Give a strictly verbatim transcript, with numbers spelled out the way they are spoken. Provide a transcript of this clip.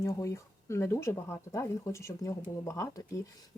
Нього їх не дуже багато, да? Він хоче, щоб в нього було багато, і.